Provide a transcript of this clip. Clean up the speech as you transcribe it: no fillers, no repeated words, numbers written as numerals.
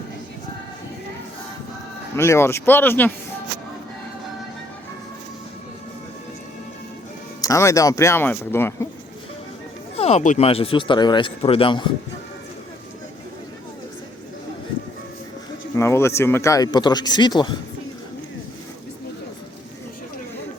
Ліворуч порожньо. А ми йдемо прямо, я так думаю. Ну, мабуть, майже всю Староєврейську пройдемо. На вулиці вмикають потрошки світло.